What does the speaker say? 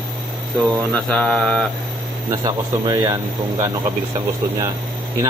So nasa customer yan kung gaano kabilis ang gusto niya.